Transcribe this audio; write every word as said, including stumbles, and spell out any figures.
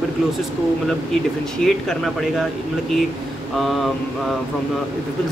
Tuberculosis को मतलब कि डिफ्रेंशिएट करना पड़ेगा, मतलब कि फ्रॉम।